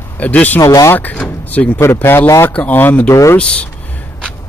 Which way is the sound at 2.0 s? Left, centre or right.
Left.